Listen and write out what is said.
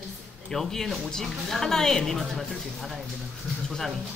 여기에는 오직 하나의 element만 쓸 수 있어요. 하나의 element. 조상이.